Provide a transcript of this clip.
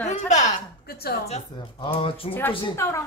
룸바. 그쵸. 됐어요. 아, 중국 제가 도시. 칭따오랑.